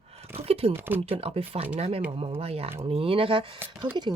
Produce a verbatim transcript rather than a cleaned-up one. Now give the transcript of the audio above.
เขาคิดถึงคุณจนเอาไปฝันนะแม่หมอมองว่าอย่างนี้นะคะ เขาคิดถึง